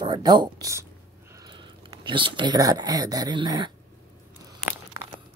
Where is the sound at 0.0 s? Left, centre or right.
Centre.